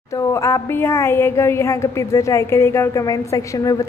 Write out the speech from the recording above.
तो आप भी यहाँ आइएगा और यहाँ का पिज़्ज़ा ट्राई करिएगा और कमेंट सेक्शन में।